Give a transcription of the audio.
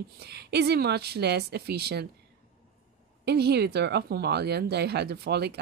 is a much less efficient inhibitor of mammalian dihydrofolic